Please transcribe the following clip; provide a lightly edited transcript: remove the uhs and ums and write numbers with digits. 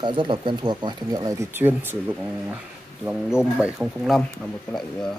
Đã rất là quen thuộc rồi. Thương hiệu này thì chuyên sử dụng dòng nhôm 7005, là một cái loại.